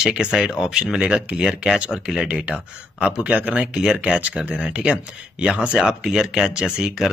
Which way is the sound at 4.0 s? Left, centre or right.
Right.